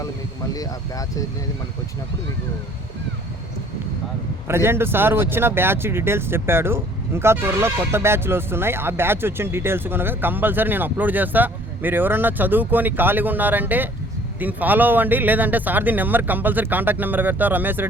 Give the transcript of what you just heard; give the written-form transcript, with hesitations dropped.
మీకు మళ్ళీ ఆ బ్యాచ్ అనేది మనకు వచ్చినప్పుడు మీకు ప్రజెంట్ సార్ వచ్చిన బ్యాచ్ డీటెయిల్స్ చెప్పాడు. ఇంకా త్వరలో కొత్త బ్యాచ్లు వస్తున్నాయి. ఆ బ్యాచ్ వచ్చిన డీటెయిల్స్ కనుక కంపల్సరీ నేను అప్లోడ్ చేస్తా. మీరు ఎవరన్నా చదువుకొని ఖాళీగా ఉన్నారంటే దీన్ని ఫాలో అవ్వండి. లేదంటే సార్ది number compulsory contact number పెడతా, రమేష్ రెడ్డి.